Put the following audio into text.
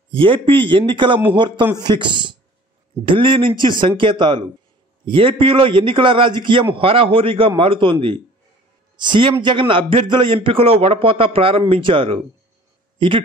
AP ఎన్నికల ముహూర్తం fix, Delhi నుంచి సంకేతాలు. ఏపీలో ఎన్నికల రాజకీయం హోరాహోరీగా మారుతోంది. సీఎం జగన్ అభ్యర్థుల ఎంపికలో వడపోత ప్రారంభించారు. ఇటు